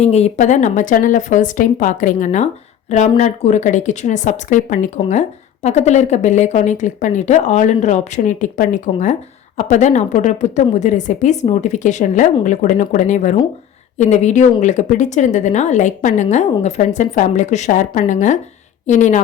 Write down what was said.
நீங்கள் இப்போ தான் நம்ம சேனலை ஃபர்ஸ்ட் டைம் பார்க்குறீங்கன்னா ராம்நாட் கூரைக்கடை கிச்சனை சப்ஸ்கிரைப் பண்ணிக்கோங்க. பக்கத்தில் இருக்க பெல் ஐக்கானை கிளிக் பண்ணிவிட்டு ஆளுன்ற ஆப்ஷனை டிக் பண்ணிக்கோங்க. அப்போ தான் நான் போடுற புத்தம் புது ரெசிபிஸ் நோட்டிஃபிகேஷனில் உங்களுக்கு உடனுக்குடனே வரும். இந்த வீடியோ உங்களுக்கு பிடிச்சிருந்ததுன்னா லைக் பண்ணுங்கள், உங்கள் ஃப்ரெண்ட்ஸ் அண்ட் ஃபேமிலிக்கு ஷேர் பண்ணுங்கள். இனி நான்